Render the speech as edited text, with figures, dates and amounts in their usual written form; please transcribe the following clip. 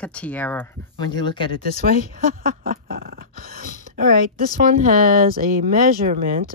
A tiara when you look at it this way. All right, this one has a measurement